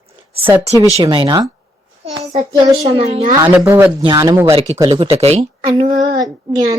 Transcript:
సత్య విషయమైన సత్య విషయమైన అనుభవ జ్ఞానము వారికి కలుగుటకై అనుభవ జ్ఞానం.